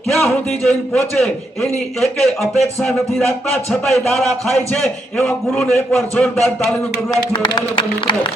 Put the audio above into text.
ક્યાં સુધી જઈને પહોંચે એની એકેય અપેક્ષા નથી રાખતા, છતાંય ડાળા ખાય છે. એવા ગુરુને એકવાર જોરદાર તાલીનું ગગડાટથી વધાવી લો મિત્રો.